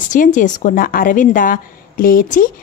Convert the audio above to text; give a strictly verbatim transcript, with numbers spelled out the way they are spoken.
నిశ్చయం చేసుకున్న అరవింద లేచి.